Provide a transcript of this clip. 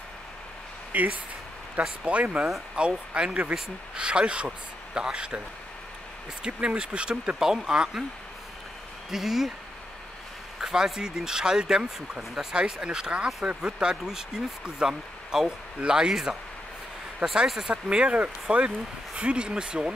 Ist, dass Bäume auch einen gewissen Schallschutz darstellen. Es gibt nämlich bestimmte Baumarten, die quasi den Schall dämpfen können. Das heißt, eine Straße wird dadurch insgesamt auch leiser. Das heißt, es hat mehrere Folgen für die Emissionen.